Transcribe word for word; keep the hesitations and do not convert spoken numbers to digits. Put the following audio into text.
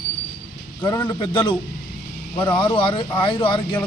గౌరవనీయులు పెద్దలు వారు ఆరు ఆరు ఆయుర ఆరోగ్యాల.